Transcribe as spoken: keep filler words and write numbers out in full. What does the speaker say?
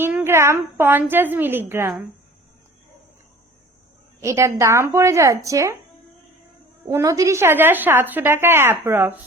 তিন গ্রাম পঞ্চাশ মিলিগ্রাম। এটার দাম পড়ে যাচ্ছে উনতিরিশ হাজার সাতশো টাকা অ্যাপ্রক্স।